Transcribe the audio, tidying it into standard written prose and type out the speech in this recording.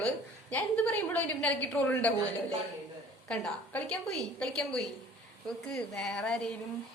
ഞാൻ എന്ത് പറയുമ്പോഴും അതിന്റെ പിന്നാലെ ട്രോൾ ഉണ്ടാവുമല്ലോ അല്ലേ? കണ്ട, കളിക്കാൻ പോയി, കളിക്കാൻ പോയി. നമുക്ക് വേറെ ആരെങ്കിലും.